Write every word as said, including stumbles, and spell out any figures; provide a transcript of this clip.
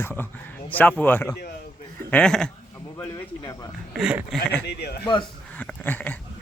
સાપુ વાળો હે. મોબાઈલ વેચી નાખવા, દઈ દેવા. બસ.